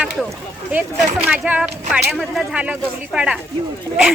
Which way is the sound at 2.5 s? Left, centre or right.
Centre.